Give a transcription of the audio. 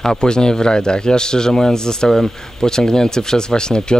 A później w rajdach. Ja szczerze mówiąc zostałem pociągnięty przez właśnie Piotra.